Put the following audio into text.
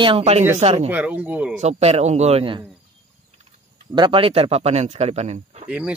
Yang paling besarnya. Super unggul. Super unggulnya. Berapa liter Pak panen sekali panen? Ini.